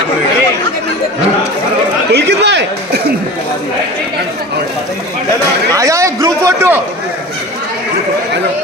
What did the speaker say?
पुलकित भाई आ जाओ, एक ग्रुप फोटो।